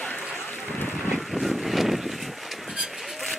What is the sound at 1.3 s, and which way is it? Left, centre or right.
Boat, centre.